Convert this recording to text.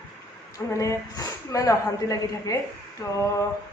মানে ইমান অশান্তি লাগি থাকে। তো।